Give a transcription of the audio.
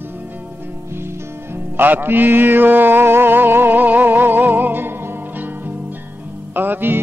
Adiós, adiós.